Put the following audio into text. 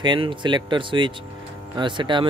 Fan selector switch, ସେଟା ଆମେ।